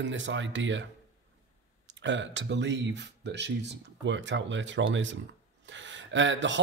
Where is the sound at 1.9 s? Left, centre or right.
Right.